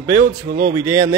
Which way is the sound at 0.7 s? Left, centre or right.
Centre.